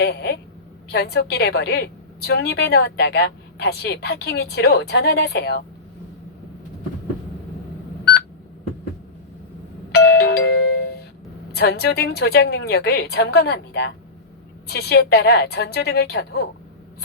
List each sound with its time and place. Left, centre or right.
0.0 s speech: left
9.9 s doorbell: left
11.5 s speech: left